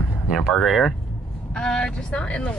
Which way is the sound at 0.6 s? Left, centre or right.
Centre.